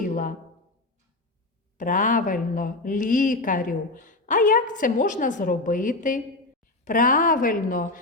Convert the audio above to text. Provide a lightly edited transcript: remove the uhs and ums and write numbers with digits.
Правильно, лікарю. А як це можна зробити? Правильно.